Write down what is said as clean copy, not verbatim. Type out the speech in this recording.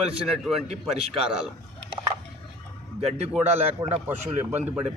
కావలసినటువంటి పరిష్కారాలు, గడ్డి కూడా లేకుండా పశువులు ఇబ్బంది పడే.